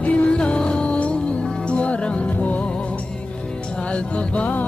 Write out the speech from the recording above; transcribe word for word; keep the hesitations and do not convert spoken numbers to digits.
In lo tuarang mo alpha.